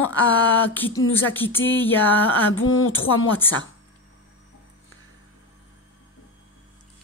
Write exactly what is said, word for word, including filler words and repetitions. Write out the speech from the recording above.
A, qui nous a quittés il y a un bon trois mois de ça.